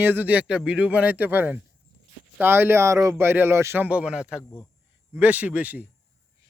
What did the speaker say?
যদি একটা ভিডিও বানাইতে পারেন তাহলে আরও ভাইরাল হওয়ার সম্ভাবনা থাকবো বেশি বেশি।